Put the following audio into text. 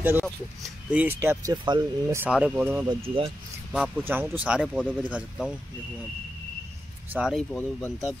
तो ये इस टाइप से फल में सारे पौधों में बन चुका है। मैं आपको चाहूँ तो सारे पौधों पे दिखा सकता हूँ। देखो आप, सारे ही पौधों पे बनता है।